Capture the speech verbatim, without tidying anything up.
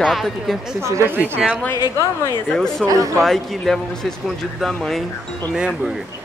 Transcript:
Chata que quer que você seja fitness. É a mãe, é igual a mãe. Eu sou o pai que leva você escondido da mãe comer hambúrguer.